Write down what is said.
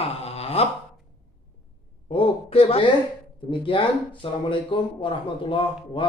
Oke, Pak. Demikian. Assalamualaikum warahmatullahi wabarakatuh.